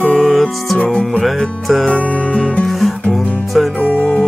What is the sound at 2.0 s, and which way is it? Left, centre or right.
Music, left.